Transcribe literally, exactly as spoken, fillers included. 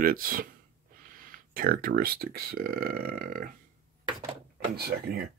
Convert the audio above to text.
Its characteristics. Uh, one second here.